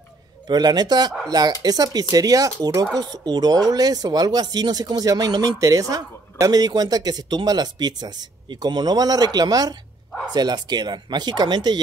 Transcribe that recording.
Pero la neta, esa pizzería Urocos Uroles o algo así, no sé cómo se llama y no me interesa. Ya me di cuenta que se tumban las pizzas. Y como no van a reclamar, se las quedan. Mágicamente.